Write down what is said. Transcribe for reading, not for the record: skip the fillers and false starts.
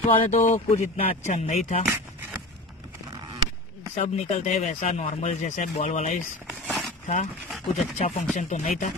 वाले तो कुछ इतना अच्छा नहीं था, सब निकलते हैं वैसा नॉर्मल जैसे बॉल वाला ही था, कुछ अच्छा फंक्शन तो नहीं था।